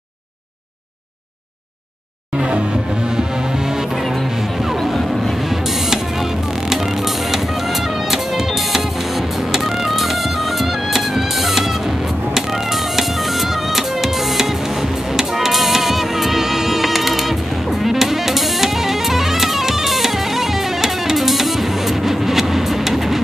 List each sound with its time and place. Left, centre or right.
2.3 s music: right
4.0 s music: centre
4.4 s music: centre